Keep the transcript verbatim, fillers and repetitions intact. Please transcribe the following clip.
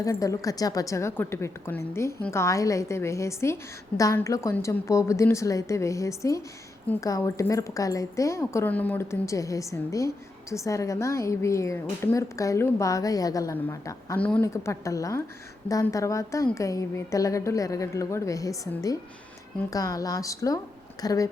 ఎర్రగడ్డలు కచ్చాపచ్చాగా కొట్టి పెట్టుకునింది. ఇంకా ఆయిల్ అయితే వేసేసి దాంట్లో కొంచెం పోపు దినుసులు అయితే వేసేసి ఇంకా ఒట్టిమిరపకాయలు అయితే ఒక రెండు మూడు తుంచి వేసేసింది. చూసారు కదా, ఇవి ఒట్టిమిరపకాయలు బాగా ఏగాలన్నమాట, ఆ నూనెకి పట్టల్లా. దాని తర్వాత ఇంకా ఇవి తెల్లగడ్డలు ఎర్రగడ్డలు కూడా వేసేసింది. ఇంకా లాస్ట్లో కరివే.